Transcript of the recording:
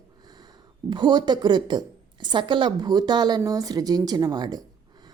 భూతకృత్ సకల భూతాలను సృజించినవాడు.